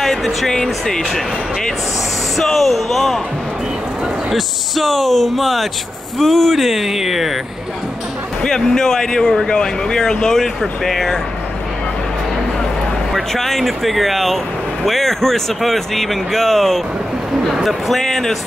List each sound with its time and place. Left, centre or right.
0.0 s speech: centre
2.3 s speech: centre
4.3 s speech: centre
8.4 s speech: centre
13.3 s speech: centre